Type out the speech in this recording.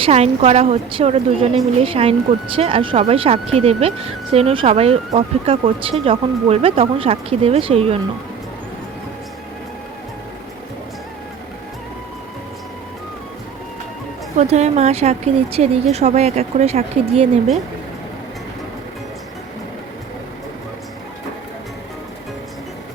Sign করা হচ্ছে, ওরা দুজনে মিলে সাইন করছে আর সবাই সাক্ষী দেবে, সেই জন্য সবাই অপেক্ষা করছে, যখন বলবে তখন সাক্ষী দেবে সেই জন্য। প্রথমে মা সাক্ষী দিচ্ছে, এদিকে সবাই এক এক করে সাক্ষী দিয়ে নেবে।